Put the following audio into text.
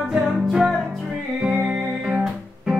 Than 23.